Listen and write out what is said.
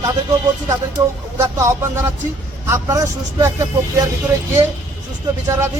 তাদেরকেও বলছি, তাদেরকেও উদাত্ত আহ্বান জানাচ্ছি, আপনারা সুষ্ঠু একটা প্রক্রিয়ার ভিতরে গিয়ে সুষ্ঠু বিচারাধীন।